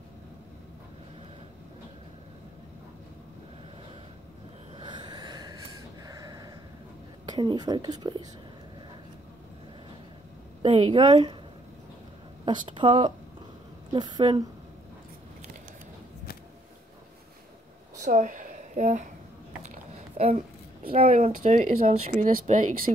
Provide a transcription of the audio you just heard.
Can you focus, please? There you go. That's the part. Nothing. So, yeah. Now what you want to do is unscrew this bit. You can see